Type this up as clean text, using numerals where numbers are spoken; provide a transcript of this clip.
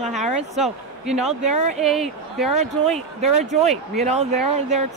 Harris. So, you know, they're a joint, you know, they're